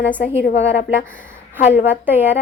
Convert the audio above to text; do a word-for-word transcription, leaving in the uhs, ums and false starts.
असा हिरवागार आपला हलवा तयार.